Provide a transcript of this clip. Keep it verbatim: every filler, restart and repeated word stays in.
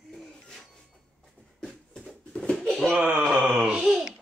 Whoa!